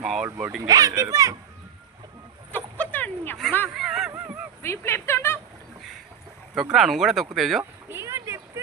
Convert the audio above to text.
మా వాళ్ళు బోటింగ్ చేయండి. తొక్కుతాడు అమ్మ వీపు లేపుతుండు. తొక్కురా, నువ్వు కూడా తొక్కు తేజు.